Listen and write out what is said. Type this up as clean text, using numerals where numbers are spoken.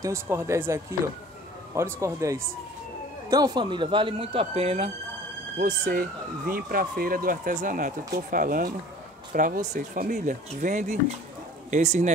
Tem os cordéis aqui, ó. Olha os cordéis. Então, família, vale muito a pena você vir para a feira do artesanato. Eu tô falando para vocês, família, vende esses negócios.